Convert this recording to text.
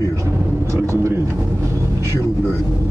С Александрии. Херу, блядь.